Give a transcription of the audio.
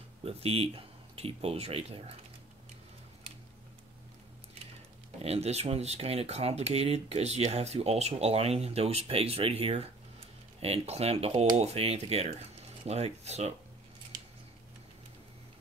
With the T-post right there. And this one is kind of complicated because you have to also align those pegs right here and clamp the whole thing together, like so.